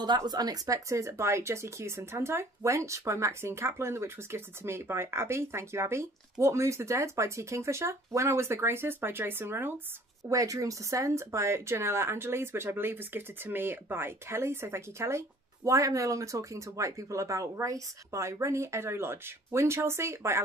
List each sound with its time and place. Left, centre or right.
0.0 s speech: right
10.3 s speech: right